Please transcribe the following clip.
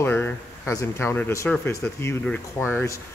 Has encountered a surface that he requires